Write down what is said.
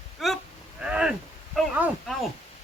อึ๊บ เอา เอา